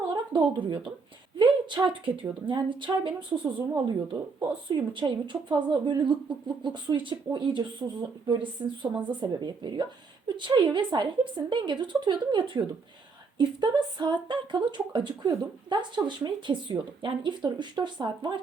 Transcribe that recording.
Olarak dolduruyordum. Ve çay tüketiyordum. Yani çay benim susuzluğumu alıyordu. O suyumu, çayımı çok fazla böyle lık lık lık lık su içip o iyice susuz böyle sizin susamanıza sebebiyet veriyor. Çayı vesaire hepsini dengede tutuyordum, yatıyordum. İftara saatler kala çok acıkıyordum. Ders çalışmayı kesiyordum. Yani iftara 3-4 saat var.